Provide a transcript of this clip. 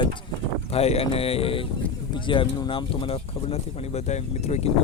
ભાઈ અને બીજા એમનું નામ તો મને ખબર નથી, પણ એ બધા મિત્રોએ કીધું.